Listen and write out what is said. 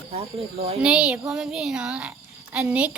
พักเรียบร้อย นี่พ่อแม่พี่น้อง อันนี้